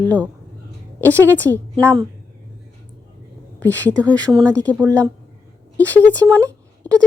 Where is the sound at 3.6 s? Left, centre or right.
Centre.